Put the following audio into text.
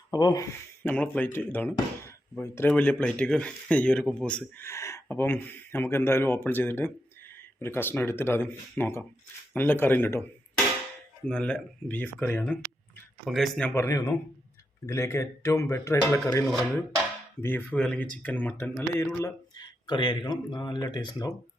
അപ്പോൾ നമ്മളെ പ്ലേറ്റ് ഇതാണ്. അപ്പോൾ ഇത്രയും വലിയ പ്ലേറ്റിക്ക് ഈ ഒരു കുബൂസ്. അപ്പം നമുക്ക് എന്തായാലും ഓപ്പൺ ചെയ്തിട്ട് ഒരു കഷ്ണം എടുത്തിട്ട് ആദ്യം നോക്കാം. നല്ല കറി ഉണ്ട് കേട്ടോ, നല്ല ബീഫ് കറിയാണ്. അപ്പം ഗൈസ്, ഞാൻ പറഞ്ഞിരുന്നു ഇതിലേക്ക് ഏറ്റവും ബെറ്റർ ആയിട്ടുള്ള കറി എന്ന് പറയുന്നത് ബീഫ് അല്ലെങ്കിൽ ചിക്കൻ, മട്ടൺ, നല്ല എരിവുള്ള കറിയായിരിക്കണം, നല്ല ടേസ്റ്റ് ഉണ്ടാവും.